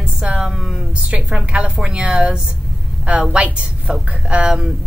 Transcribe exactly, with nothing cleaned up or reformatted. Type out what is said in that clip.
Some straight from California's uh, white folk. Um,